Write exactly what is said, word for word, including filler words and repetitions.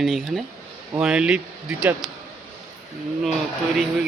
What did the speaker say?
এখানে ওখানে লিফট দুইটা তৈরি হয়ে।